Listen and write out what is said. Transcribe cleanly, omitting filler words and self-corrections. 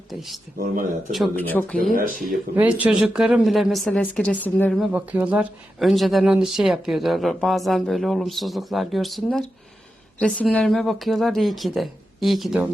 Değişti. Normal hayata döndün Çok çok artık, değil mi? iyi. Her şeyi Ve yapabiliyorsun. çocuklarım bile mesela eski resimlerime bakıyorlar. Önceden hani şey yapıyorlar. Bazen böyle olumsuzluklar görsünler. Resimlerime bakıyorlar, iyi ki de. İyi ki de.